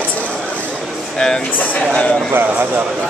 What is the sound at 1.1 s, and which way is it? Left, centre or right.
Speech, centre.